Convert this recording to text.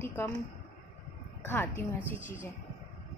ही कम खाती हूँ ऐसी चीज़ें।